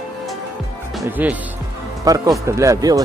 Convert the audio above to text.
Здесь парковка для велосипедов.